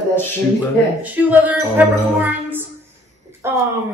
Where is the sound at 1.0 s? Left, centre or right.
Centre.